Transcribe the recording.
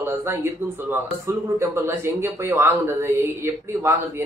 Class தான் இருக்குன்னு சொல்லுவாங்க. Full glue temper glass எங்கே போய் வாங்குறது, எப்படி வாங்குறது,